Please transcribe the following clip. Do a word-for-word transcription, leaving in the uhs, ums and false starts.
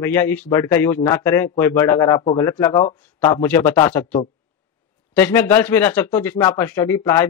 भैया इस वर्ड का यूज ना करें, कोई वर्ड अगर आपको गलत लगा हो तो आप मुझे बता सकते हो। तो इसमें गर्ल्स भी रह सकते हो जिसमें आप स्टडी पढ़ाई।